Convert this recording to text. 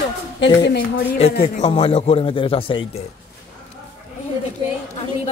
El que mejor iba. Es que cómo le ocurre meter ese aceite.